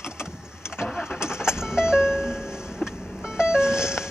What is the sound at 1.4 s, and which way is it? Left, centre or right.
Vehicle, centre.